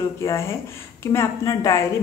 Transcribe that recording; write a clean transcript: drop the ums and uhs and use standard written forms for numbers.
किया है कि मैं अपना डायरी।